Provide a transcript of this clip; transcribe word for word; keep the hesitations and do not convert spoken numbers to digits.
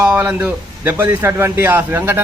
భావాలందు దెబ్బతీసినటువంటి ఆ సంఘటన.